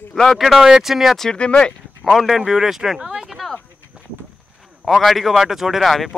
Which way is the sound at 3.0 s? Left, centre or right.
Right.